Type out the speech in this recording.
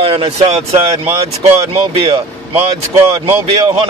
On the south side, Mod Squad Mobile. Mod Squad Mobile.